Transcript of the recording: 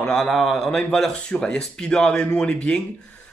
On a une valeur sûre, là. Il y a Speeder avec nous, on est bien.